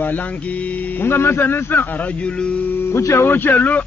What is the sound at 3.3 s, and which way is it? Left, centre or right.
Speech, left.